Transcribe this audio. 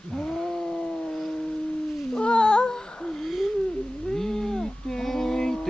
うわ。